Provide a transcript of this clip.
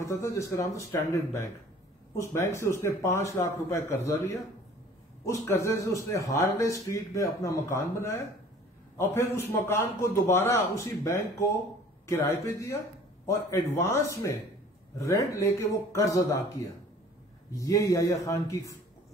होता था जिसका नाम था स्टैंडर्ड बैंक। उस बैंक से उसने 5 लाख रुपए कर्जा लिया। उस कर्जे से उसने हार्ले स्ट्रीट में अपना मकान बनाया और फिर उस मकान को दोबारा उसी बैंक को किराए पे दिया और एडवांस में रेंट लेके वो कर्ज अदा किया। ये याह्या खान की।